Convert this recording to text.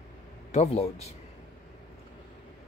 Dove loads.